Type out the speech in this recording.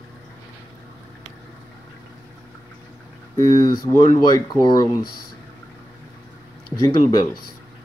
Is Worldwide Choral's Jingle Bells.